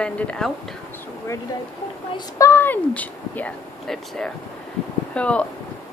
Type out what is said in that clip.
Blend it out. So where did I put my sponge? Yeah, it's here. So.